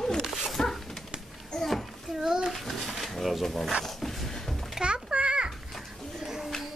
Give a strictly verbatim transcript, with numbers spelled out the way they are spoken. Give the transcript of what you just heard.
Razovant. Papa.